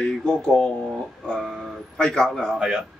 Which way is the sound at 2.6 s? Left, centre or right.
Centre.